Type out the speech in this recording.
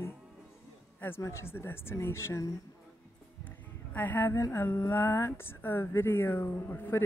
As much as the destination. I haven't a lot of video or footage.